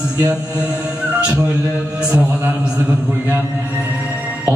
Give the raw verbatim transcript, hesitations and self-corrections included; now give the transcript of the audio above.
Sizga chiroyli sovg'alarimizni bir bo'lgan.